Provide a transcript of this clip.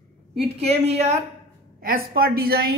It came here as per design.